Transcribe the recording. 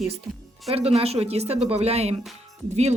Тісто. Тепер до нашого тіста додаємо 2